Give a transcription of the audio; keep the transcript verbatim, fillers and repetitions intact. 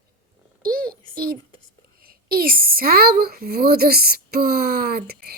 І, і, і сам водоспад.